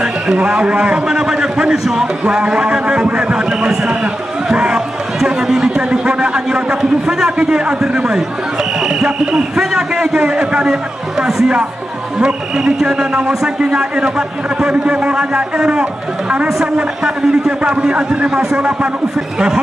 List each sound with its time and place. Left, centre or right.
0.0 s a man's voice: centre
5.8 s a man's voice: right
19.1 s a man's voice: centre